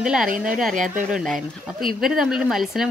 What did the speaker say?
അറിയുന്നവരും അറിയാത്തവരും ഉണ്ടായിരുന്നു. അപ്പോൾ ഇവർ തമ്മിലൊരു മത്സരം.